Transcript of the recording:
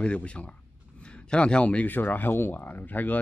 就不行了。前两天我们一个学员还问我啊，说柴哥。